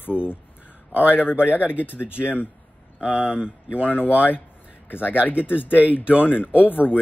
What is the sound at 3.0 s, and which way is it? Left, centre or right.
Speech, right.